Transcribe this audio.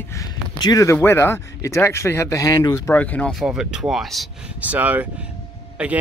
Due to the weather, it's actually had the handles broken off of it twice. So again,